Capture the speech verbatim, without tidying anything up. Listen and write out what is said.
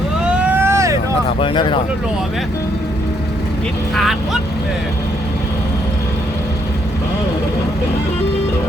มาถามเบิ่งได้พี่น้อง หล่อไหม กินขาดหมดเลย